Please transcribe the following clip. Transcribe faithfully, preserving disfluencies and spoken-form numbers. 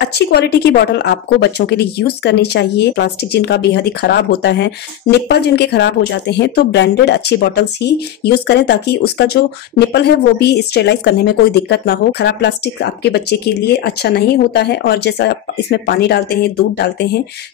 अच्छी क्वालिटी की बॉटल आपको बच्चों के लिए यूज करनी चाहिए। प्लास्टिक जिनका बेहद ही खराब होता है, निप्पल जिनके खराब हो जाते हैं, तो ब्रांडेड अच्छी बॉटल्स ही यूज करें ताकि उसका जो निप्पल है वो भी स्टेरिलाइज करने में कोई दिक्कत ना हो। खराब प्लास्टिक आपके बच्चे के लिए अच्छा नहीं होता है। और जैसा आप इसमें पानी डालते हैं, दूध डालते हैं,